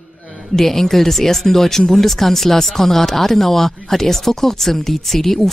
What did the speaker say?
Der Enkel des ersten deutschen Bundeskanzlers Konrad Adenauer hat erst vor kurzem die CDU